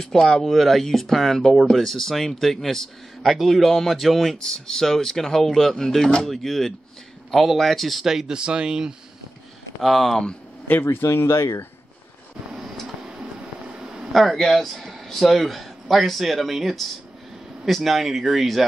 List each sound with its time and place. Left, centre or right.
0.0 s speech: centre
9.8 s speech: centre
10.7 s speech: left
11.0 s speech: left
13.7 s a sound: centre
14.1 s speech: centre